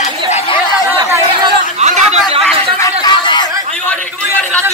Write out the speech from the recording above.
Andhra Jyothi.